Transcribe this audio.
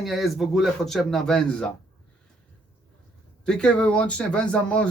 Jest w ogóle potrzebna węza. Tylko i wyłącznie węza.